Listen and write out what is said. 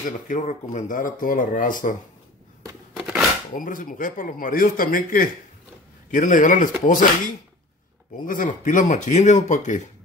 Se las quiero recomendar a toda la raza. Hombres y mujeres, para los maridos también que quieren ayudar a la esposa ahí. Póngase las pilas machín, viejo, para que.